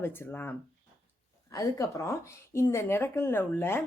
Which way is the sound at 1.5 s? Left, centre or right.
Left.